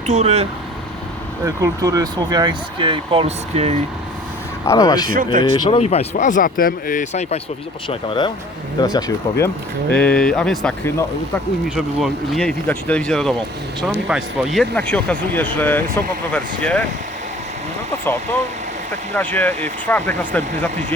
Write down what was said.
Kultury słowiańskiej, polskiej. A no właśnie, Świątecznej. Szanowni Państwo, a zatem sami Państwo widzą, potrzymaj kamerę, teraz ja się wypowiem. A więc tak, no, tak ujmij, żeby było mniej widać i telewizję narodową. Szanowni Państwo, jednak się okazuje, że są kontrowersje. No to co, to w takim razie w czwartek następny, za tydzień.